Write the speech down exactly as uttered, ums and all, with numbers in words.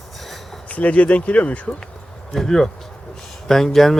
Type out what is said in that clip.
Sileceğe denk geliyor muymuş bu? Geliyor. Ben gelme.